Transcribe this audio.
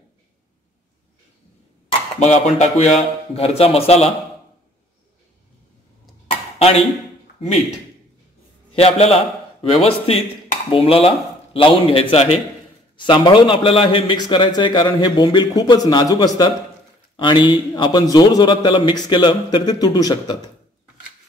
मग आपण टाकूया घरचा मसाला आणि मीठ. हे आपल्याला व्यवस्थित बोंबलाला लावून घ्यायचं आहे. सांभाळून आपल्याला हे मिक्स करायचं आहे, कारण हे बोंबील खूपच नाजूक असतात आणि आपण जोर जोरात त्याला मिक्स केलं तर ते तुटू शकतात.